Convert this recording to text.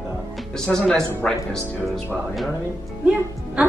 This has a nice brightness to it as well, you know what I mean? Yeah.